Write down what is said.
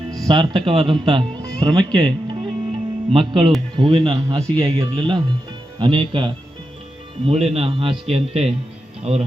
ಸಾರ್ಥಕವಾದಂಥ ಶ್ರಮಕ್ಕೆ ಮಕ್ಕಳು ಹೂವಿನ ಹಾಸಿಗೆಯಾಗಿರಲಿಲ್ಲ, ಅನೇಕ ಮುಳ್ಳಿನ ಹಾಸಿಗೆಯಂತೆ ಅವರ.